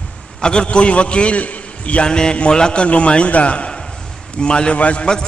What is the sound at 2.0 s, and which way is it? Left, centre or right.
A man's voice, centre.